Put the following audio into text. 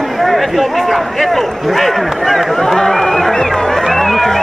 Eso, mija, eso.